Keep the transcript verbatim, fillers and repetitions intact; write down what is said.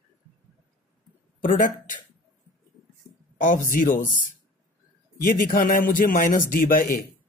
Product of zeros ये दिखाना है मुझे minus D by A.